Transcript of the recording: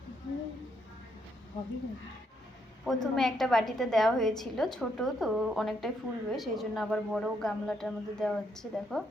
প্রথমে একটা বাটিতে দেওয়া হয়েছিল, ছোট তো অনেকটাই ফুলবে, সেই জন্য আবার বড় গামলাটার মধ্যে দেওয়া হচ্ছে। দেখো।